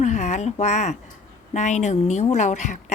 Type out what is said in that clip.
นะคะว่า ใน1นิ้วเราถัก